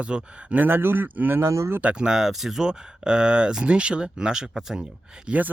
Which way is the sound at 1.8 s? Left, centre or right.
Right.